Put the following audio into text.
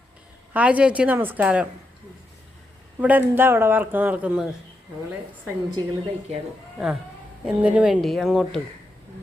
Hi ചേച്ചി, നമസ്കാരം. ഇവിടെ എന്താ ഇവിടെ വർക്ക് നടക്കുന്നത്? ഞങ്ങൾ സഞ്ചികൾ തയ്ക്കാണ്. ആ, എന്തിനു വേണ്ടി അങ്ങോട്ട്?